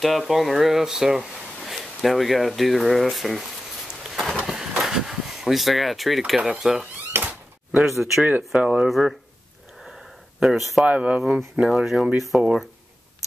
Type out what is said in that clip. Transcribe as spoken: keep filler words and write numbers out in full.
Up on the roof, so now we gotta do the roof, and at least I got a tree to cut up though. There's the tree that fell over. There was five of them, now there's gonna be four.